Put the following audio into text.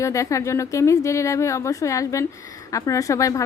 দেখার জন্য কেমিস ডেলি লাইভে অবশ্যই আসবেন। আপনারা সবাই ভালো।